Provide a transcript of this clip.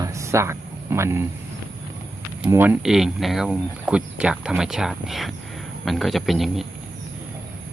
ซากมัน ม้วนเองนะครับผมขุดจากธรรมชาติเนี่ย มันก็จะเป็นอย่างนี้